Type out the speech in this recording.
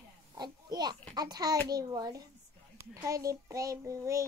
Yeah, a tiny one. Tiny baby.